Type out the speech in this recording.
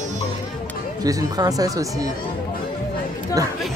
Tu es une princesse aussi.